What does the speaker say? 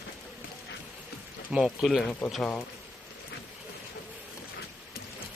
หมอกขึ้นเลยครับตอนเช้า